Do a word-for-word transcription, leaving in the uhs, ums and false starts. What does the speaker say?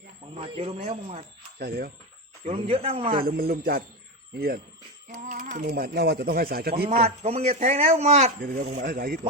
บังหมัดเจอลมแล้วบังหมัด ใช่แล้ว เจอลมเยอะนะบังหมัด ใช่แล้วมันลมจัดเงียบมึงหมัดน่าว่าจะต้องให้สายสัก บัง ฮิต หมัดก็มึงเหยียดแทงแล้วบังหมัด เดี๋ยวเดี๋ยวมึงหมัดให้สายฮิตก่อน.